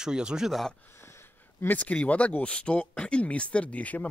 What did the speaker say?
Io società, mi scrivo ad agosto, il mister dice: mi